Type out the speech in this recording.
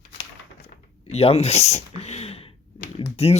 Yalnız din.